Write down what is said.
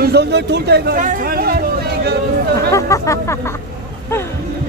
윤석열 돌대가리.